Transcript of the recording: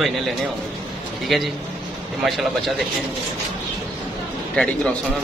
भाई ने लेने होंगे, ठीक है जी। ये माशाल्लाह बच्चा देखें, टैडी क्रॉसों में।